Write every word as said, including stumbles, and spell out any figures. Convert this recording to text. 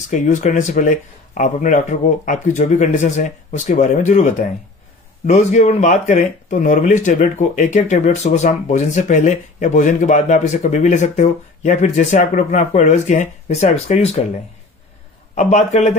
इसका यूज करने से पहले आप अपने डॉक्टर को आपकी जो भी कंडीशंस हैं उसके बारे में जरूर बताएं। डोज की अगर बात करें तो नॉर्मली इस टेबलेट को एक एक टेबलेट सुबह शाम भोजन से पहले या भोजन के बाद में आप इसे कभी भी ले सकते हो, या फिर जैसे आपके डॉक्टर ने आपको एडवाइस किए हैं वैसे आप इसका यूज कर लें। अब बात कर लेते हैं।